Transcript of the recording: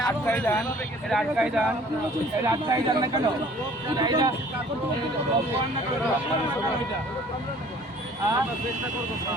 আটকাই দেন, এটা আটকাই দেন, এটা আটকাই দেন না কেন? এটা লক করেন না কেন? লক করেন না কেন এটা? হ্যাঁ?